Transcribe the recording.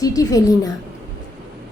City ফেলি না।